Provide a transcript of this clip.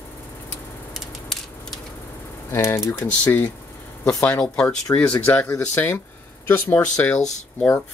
And you can see the final parts tree is exactly the same, just more sails, more